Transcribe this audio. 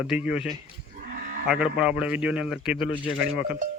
વધી ગયો છે. આગળ પણ આપણે વિડીયોની અંદર કીધેલું જ છે ઘણી વખત.